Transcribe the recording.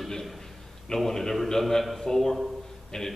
Dinner. No one had ever done that before, and it